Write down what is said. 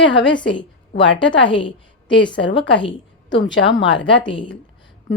हवेसे वाटत आहे ते सर्व काही तुमच्या मार्गात येईल.